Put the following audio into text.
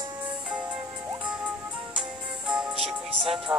Should we send her